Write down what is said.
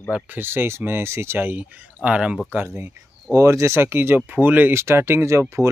बार फिर से इसमें सिंचाई आरंभ कर दें। और जैसा कि जो फूल स्टार्टिंग जो फूल।